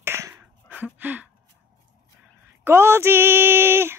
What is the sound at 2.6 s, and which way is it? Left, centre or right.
Speech, right.